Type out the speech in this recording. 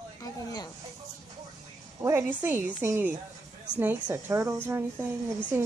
I don't know. What have you seen? You seen any snakes or turtles or anything? Have you seen